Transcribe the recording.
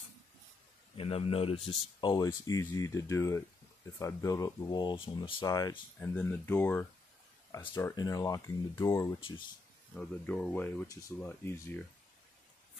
And I've noticed it's always easy to do it if I build up the walls on the sides, and then the door, I start interlocking the door, which is, or the doorway, which is a lot easier.